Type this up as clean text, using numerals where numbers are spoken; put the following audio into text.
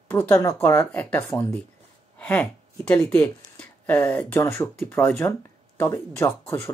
প্রতারণা করার একটা ফন্দি। হ্যাঁ, ইটালিতে জনশক্তি প্রয়োজন, তবে দক্ষ।